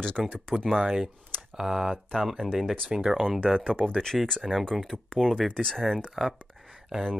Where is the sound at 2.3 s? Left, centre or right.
Centre.